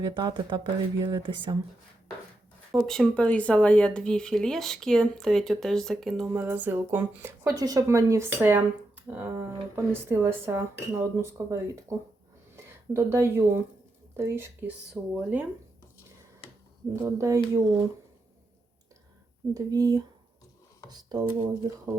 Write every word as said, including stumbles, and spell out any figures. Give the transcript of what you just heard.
Вітати та перевіритися. В общем, порізала я дві філешки, третю теж закину в морозилку. Хочу, щоб мені все е, помістилося на одну сковорідку. Додаю трішки солі, додаю дві столові.